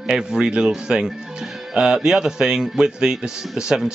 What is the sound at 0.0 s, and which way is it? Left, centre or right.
A man's voice, centre.